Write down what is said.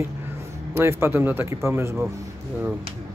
No i wpadłem na taki pomysł, bo